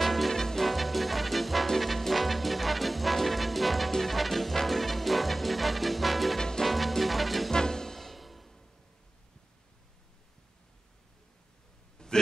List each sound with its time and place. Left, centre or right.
0.0 s music: centre
6.4 s music: centre
6.7 s music: centre
7.5 s music: centre
12.0 s a sound: centre